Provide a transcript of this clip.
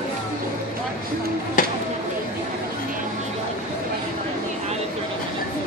Added 30 minutes.